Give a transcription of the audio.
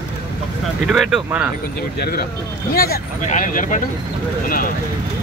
ఇటు పెట్టు మన కొంచెం ఇటు జరుగురా. జరపండి. మన.